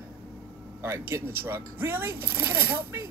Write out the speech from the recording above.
All right, get in the truck. Really? You're gonna help me?